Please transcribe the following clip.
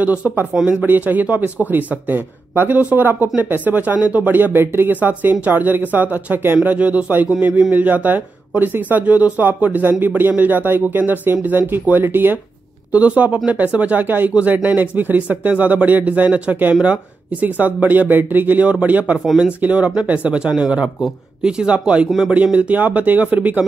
दोस्तों परफॉर्मेंस बढ़िया चाहिए तो आप इसको खरीद सकते हैं। बाकी दोस्तों अगर आपको अपने पैसे बचाने तो बढ़िया बैटरी के साथ, सेम चार्जर के साथ अच्छा कैमरा जो है दोस्तों आईकू में भी मिल जाता है और इसी के साथ जो है दोस्तों आपको डिजाइन भी बढ़िया मिल जाता है। आईकू के अंदर सेम डिजाइन की क्वालिटी है। तो दोस्तों आप अपने पैसे बचा के iQOO Z9X भी खरीद सकते हैं। ज़्यादा बढ़िया डिजाइन, अच्छा कैमरा, इसी के साथ बढ़िया बैटरी के लिए और बढ़िया परफॉर्मेंस के लिए और अपने पैसे बचाने अगर आपको, तो ये चीज़ आपको आईकू में बढ़िया मिलती है। आप बताइएगा फिर भी।